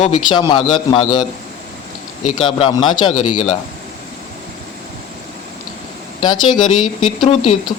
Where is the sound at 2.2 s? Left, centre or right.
Left.